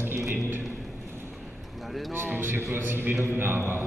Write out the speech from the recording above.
Lid s tou situací vyrovnává.